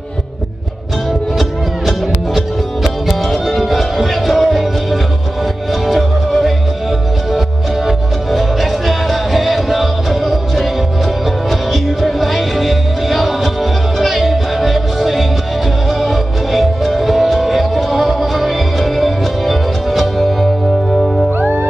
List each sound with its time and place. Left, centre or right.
1.4 s music: centre
11.7 s music: centre
20.9 s music: centre
21.4 s music: right